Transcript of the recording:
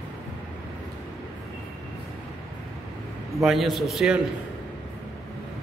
Baño social.